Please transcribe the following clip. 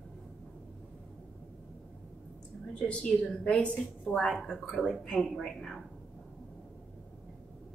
We're just using basic black acrylic paint right now.